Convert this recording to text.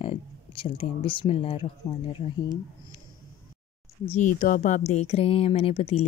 चलते हैं। बिस्मिल्लाहिर्रहमानिर्रहीम। जी तो अब आप देख रहे हैं मैंने पतीले।